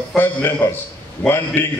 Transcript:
Five members, one being